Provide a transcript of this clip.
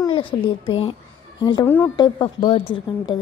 சொல்லியிருப்பேன் எங்கள்கிட்ட இன்னும் type of birds இருக்குன்ட்டு.